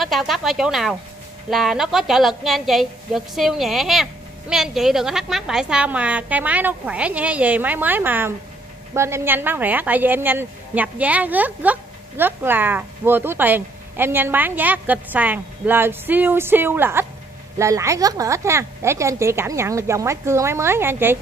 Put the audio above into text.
Nó cao cấp ở chỗ nào là nó có trợ lực nha anh chị, giật siêu nhẹ ha. Mấy anh chị đừng có thắc mắc tại sao mà cây máy nó khỏe như thế gì, máy mới mà bên em Nhanh bán rẻ, tại vì em Nhanh nhập giá rất rất rất là vừa túi tiền. Em Nhanh bán giá kịch sàn, lời siêu siêu là ít, lời lãi rất là ít ha, để cho anh chị cảm nhận được dòng máy cưa máy mới nha anh chị.